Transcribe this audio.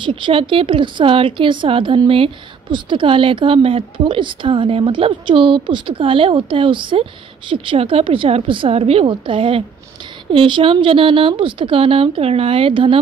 शिक्षा के प्रसार के साधन में पुस्तकालय का महत्वपूर्ण स्थान है। मतलब जो पुस्तकालय होता है उससे शिक्षा का प्रचार प्रसार भी होता है। येषां जनानां पुस्तकानां क्रयणाय धनं।